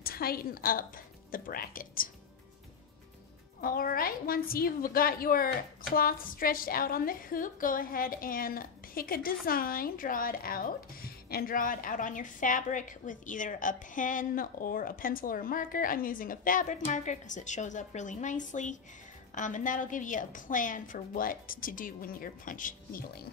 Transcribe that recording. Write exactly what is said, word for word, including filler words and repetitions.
Tighten up the bracket. All right, once you've got your cloth stretched out on the hoop, go ahead and pick a design, draw it out, and draw it out on your fabric with either a pen or a pencil or a marker. I'm using a fabric marker because it shows up really nicely, um, and that'll give you a plan for what to do when you're punch needling.